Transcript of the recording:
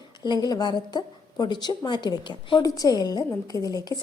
അല്ലെങ്കിൽ വറുത്ത് പൊടിച്ച് മാറ്റി വയ്ക്കാം. പൊടിച്ച എള്ള് നമുക്കിതിലേക്ക്